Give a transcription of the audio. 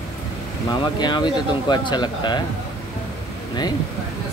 मामा के यहाँ भी तो तुमको अच्छा लगता है, नहीं?